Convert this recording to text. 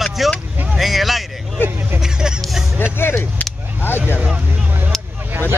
Batió en el aire. ¿Qué quiere? Ay, ya.